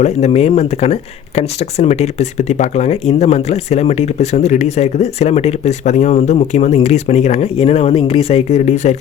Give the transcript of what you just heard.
இந்த மே மந்த்துக்கான construction material price பற்றி பார்க்கலாங்க. இந்த மந்தில் சில மெட்டீரியல் ப்ரைஸ் வந்து ரெடியூஸ் ஆயிருக்குது. சில மெட்டீரியல் ப்ரைஸ் பார்த்தீங்கன்னா வந்து முக்கியமாக வந்து இன்க்ரீஸ் பண்ணிக்கிறாங்க. என்னென்ன வந்து இன்க்ரீஸ் ஆயிருக்குது, ரெடியூஸ் ஆயிருக்குது.